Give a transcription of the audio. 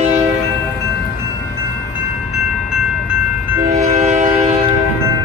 (no speech)